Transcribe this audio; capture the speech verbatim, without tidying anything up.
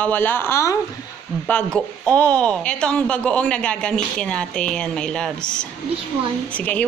Wala ang bagoong. Ito ang bagoong na gagamitin natin, my loves. This one. Sige,